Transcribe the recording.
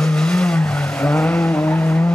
(no speech)